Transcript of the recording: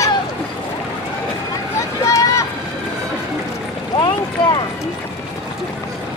レン君。